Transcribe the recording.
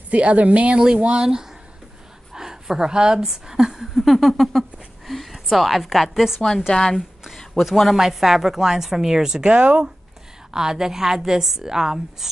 The other manly one for her hubs. So I've got this one done with one of my fabric lines from years ago that had this